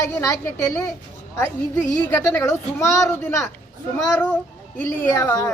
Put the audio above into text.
ನಾಯಕನಹಟ್ಟಿಯಲ್ಲಿ ಇದು ಈ ಘಟನೆಗಳು ಸುಮಾರು ದಿನ ಸುಮಾರು ಇಲ್ಲಿ.